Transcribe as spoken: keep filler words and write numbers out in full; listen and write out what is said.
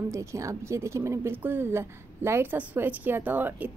देखें, अब ये देखें मैंने बिल्कुल लाइट सा स्विच किया था और।